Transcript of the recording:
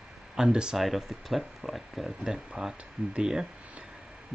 underside of the clip, like that part there.